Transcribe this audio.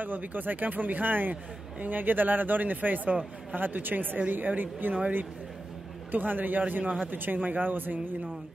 Because I came from behind and I get a lot of dirt in the face, so I had to change every 200 yards, I had to change my goggles and.